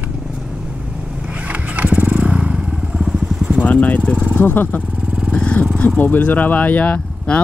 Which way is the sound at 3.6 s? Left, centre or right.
Left.